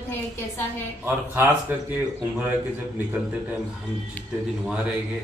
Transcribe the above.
है, कैसा है। और ख़ास करके उम्रा के जब निकलते टाइम हम जितने दिन वहाँ रह गए।